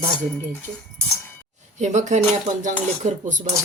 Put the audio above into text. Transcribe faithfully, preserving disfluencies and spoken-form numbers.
भाजून घ्यायचे. हे मखाणे आपण चांगले खरपूस भाजून.